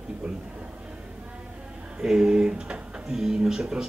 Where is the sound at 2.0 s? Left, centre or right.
Centre.